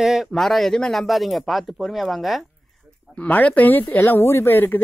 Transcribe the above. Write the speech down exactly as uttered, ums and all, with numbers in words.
மரம் எதுவுமே நம்பாதீங்க, பார்த்து பொறுமையாக வாங்க. மழை பெஞ்சு எல்லாம் ஊறி போயிருக்குது.